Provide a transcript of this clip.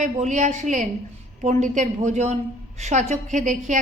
বলিয়া আসিলেন, পণ্ডিতের ভোজন স্বচক্ষে দেখিয়া।